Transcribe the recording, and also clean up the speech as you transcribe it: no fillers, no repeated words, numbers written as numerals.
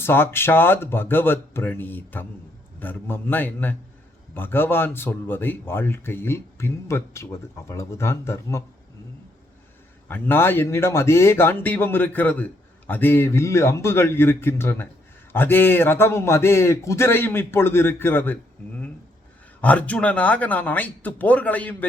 சாக்ஷாத் பகவத் பிரணீதம். தர்மம்னா என்ன? பகவான் சொல்வதை வாழ்க்கையில் பின்பற்றுவது, அவ்வளவுதான் தர்மம். அண்ணா, என்னிடம் அதே காண்டீபம் இருக்கிறது, அதே வில்லு அம்புகள் இருக்கின்றன, அதே ரதமும் அதே குதிரையும் இப்பொழுது இருக்கிறது. அர்ஜுனனாக நான் அனைத்து போர்களையும்